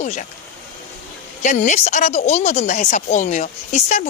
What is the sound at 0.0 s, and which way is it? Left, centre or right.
Speech, left.